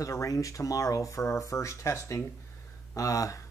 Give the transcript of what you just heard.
To the range tomorrow for our first testing.